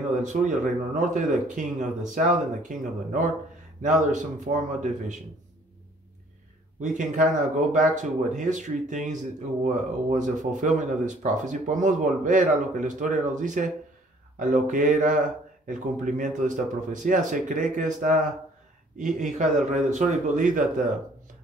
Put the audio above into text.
Del sur y el reino del norte, the king of the south and the king of the north. Now there's some form of division. We can kind of go back to what history thinks was a fulfillment of this prophecy. Podemos volver a lo que la historia nos dice, a lo que era el cumplimiento de esta profecía. Se cree que esta hija del rey del sur, I believe that the